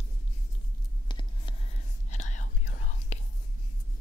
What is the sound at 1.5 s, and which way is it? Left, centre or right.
Whispering, left.